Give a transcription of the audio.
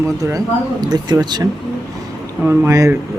বন্ধুরা দেখতে পাচ্ছেন আমার মায়ের।